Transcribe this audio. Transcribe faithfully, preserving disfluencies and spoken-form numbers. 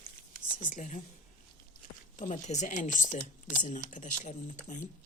Sizlere domatesi en üstte dizin arkadaşlar, unutmayın.